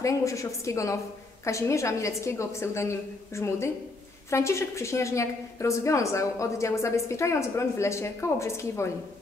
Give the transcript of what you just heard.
Kręgu Rzeszowskiego NOW Kazimierza Mileckiego pseudonim Żmudy, Franciszek Przysiężniak rozwiązał oddział, zabezpieczając broń w lesie koło Brzeskiej Woli.